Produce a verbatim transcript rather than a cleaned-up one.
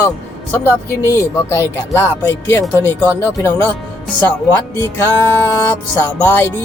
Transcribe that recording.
สำหรับคลิปนี้บ่ไกลกะลาไปเพียงเท่านี้ก่อนเนาะพี่น้องเนาะสวัสดีครับสบายดี